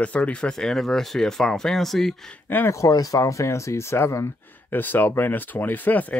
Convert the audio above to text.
The 35th anniversary of Final Fantasy, and of course Final Fantasy VII is celebrating its 25th.